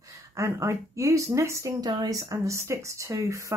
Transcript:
And I used nesting dies and the Stix2